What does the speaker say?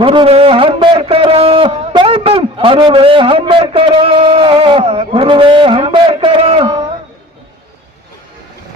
ಗುರುವೇ ಅಂಬೇಡ್ಕರ, ಜೈ ಭೀಮ್. ಅರುವೇ ಅಂಬೇಡ್ಕರ, ಗುರುವೇ ಅಂಬೇಡ್ಕರ.